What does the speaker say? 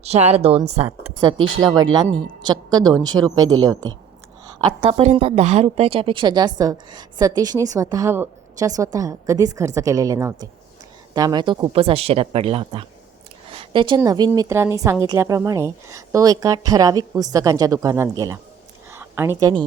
427. सतीशला वडिलांनी चक्क 200 रुपये दिले होते. आत्तापर्यंत 10 रुपयाच्यापेक्षा जास्त सतीशनी स्वतःच्या स्वतः कधीच खर्च केलेले नव्हते. त्यामुळे तो खूपच आश्चर्यात पडला होता. त्याच्या नवीन मित्रांनी सांगितल्याप्रमाणे तो एका ठराविक पुस्तकांच्या दुकानात गेला आणि त्यांनी.